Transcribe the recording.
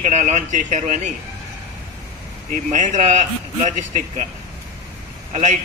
ఇక్కడ లాంచ్ చేశారు అని ఈ మహీంద్రా లాజిస్టిక్ అలైట్.